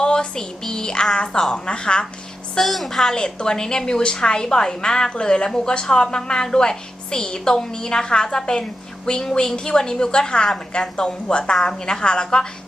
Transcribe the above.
สี BR2 นะคะ ซึ่ง palette ตัวนี้เนี่ยมิวใช้บ่อยมากเลย และมิวก็ชอบมากๆด้วย สีตรงนี้นะคะจะเป็นวิงวิงที่วันนี้มิวก็ทาเหมือนกันตรงหัวตามนี้นะคะ แล้วก็